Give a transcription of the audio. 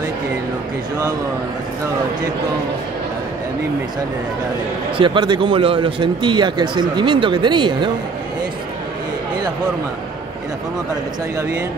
Que lo que yo hago en el resultado gauchesco, a mí me sale de acá. Sí, aparte cómo lo sentía, que el sentimiento que tenía, ¿no? Es la forma para que salga bien.